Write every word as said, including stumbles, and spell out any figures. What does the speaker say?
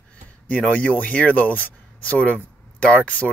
You know, you'll hear those sort of dark sort